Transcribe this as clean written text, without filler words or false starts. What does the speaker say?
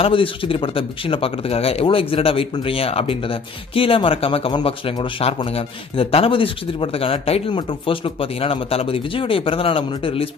தளபதி 63 படத்தை பிக் ஸ்க்ரீனில் பார்க்கறதுக்காக எவ்வளோ எக்ஸைட்டடாக வெயிட் பண்றீங்க அப்படின்றத கீழே மறக்காம கமெண்ட் பாக்ஸ்ல எங்களோட ஷேர் பண்ணுங்க. இந்த தளபதி 63 படத்துக்கான டைட்டில் மற்றும் ஃபர்ஸ்ட் லுக் பார்த்தீங்கன்னா நம்ம தளபதி விஜயுடைய பிறந்தநாளை முன்னிட்டு ரிலீஸ்.